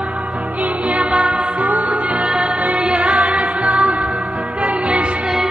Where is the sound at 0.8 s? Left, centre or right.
Right.